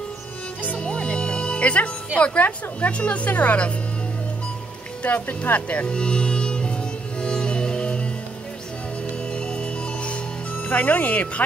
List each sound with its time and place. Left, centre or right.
0.7 s music: centre
2.1 s a woman's voice: left
5.0 s music: left; by 8.1 s centre
9.3 s music: left